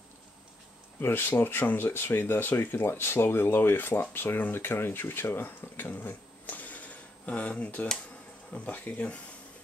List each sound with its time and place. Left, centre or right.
0.9 s speech: left